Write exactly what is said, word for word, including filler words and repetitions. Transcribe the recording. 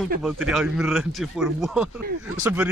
About I'm ready for war. Og så börjar.